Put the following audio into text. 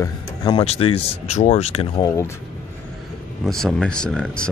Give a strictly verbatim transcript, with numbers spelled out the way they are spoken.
How much these drawers can hold, unless I'm missing it. So.